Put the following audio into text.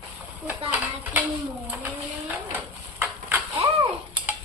ครูต่อมากินหมูเร็วๆ เอ้ย